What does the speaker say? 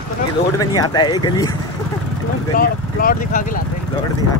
ये रोड में नहीं आता है, ये गली। प्लॉट दिखा के लाते हैं। प्लॉट दिखा।